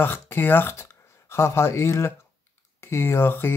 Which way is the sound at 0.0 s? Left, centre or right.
Left.